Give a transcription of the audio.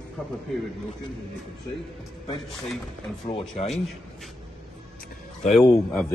Proper period mushrooms, as you can see. Bench seat and floor change. They all have